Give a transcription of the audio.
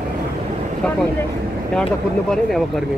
सक्नु त्यहाँबाट त कुद्नु पऱ्यो नि अब गर्मी।